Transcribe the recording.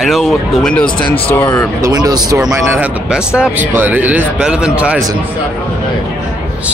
I know the Windows 10 store, the Windows store might not have the best apps, but it is better than Tizen.